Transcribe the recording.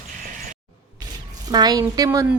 మా ఇంటి ముందు.